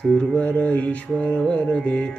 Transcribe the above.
सुरवर ईश्वर वर देत.